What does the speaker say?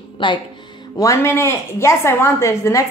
Like, 1 minute, yes, I want this. The next